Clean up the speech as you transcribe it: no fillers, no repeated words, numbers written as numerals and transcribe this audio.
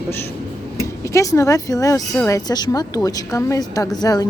Якесь нове філе оселедця шматочками, так, зелень.